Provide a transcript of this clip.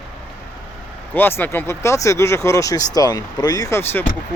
Класна комплектація, дуже хороший стан. Проїхався буквально.